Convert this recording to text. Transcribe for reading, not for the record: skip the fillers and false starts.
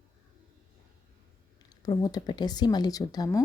ఇప్పుడు మూత పెట్టేసి మళ్ళీ చూద్దాము.